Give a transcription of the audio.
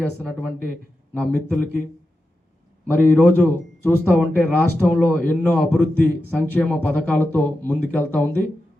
చేస్తున్నటువంటి నా మిత్రులకి, మరి ఈరోజు చూస్తూ ఉంటే రాష్ట్రంలో ఎన్నో అభివృద్ధి సంక్షేమ పథకాలతో ముందుకెళ్తూ ఉంది.